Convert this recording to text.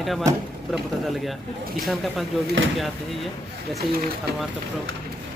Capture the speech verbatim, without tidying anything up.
के बाद पूरा पता चल गया। किसान का पास जो भी लेके आते हैं ये, जैसे ही वो फार्मर का पूरा।